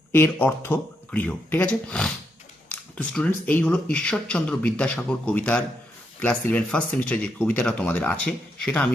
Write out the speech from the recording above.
এর অর্থ গৃহ। ঠিক আছে, তো স্টুডেন্টস, এই হলো ঈশ্বরচন্দ্র বিদ্যাসাগর কবিতার class 11 first semester যে কবিতাটা তোমাদের আছে সেটা আমি।